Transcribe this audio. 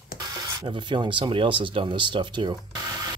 I have a feeling somebody else has done this stuff too.